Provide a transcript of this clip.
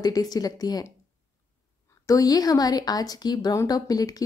ही tasty लगती है। तो ये हमारे आज की brown top millet की।